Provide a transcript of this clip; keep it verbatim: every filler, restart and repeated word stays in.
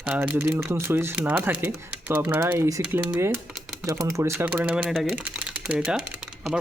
যদি নতুন সুইচ না থাকে তো আপনারা এই ইসি ক্লিন দিয়ে যখন পরিষ্কার করে নেবেন এটাকে, তো এটা আবার।